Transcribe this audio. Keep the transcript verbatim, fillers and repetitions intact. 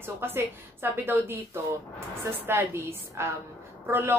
So, kasi sabi daw dito sa studies, um, prolong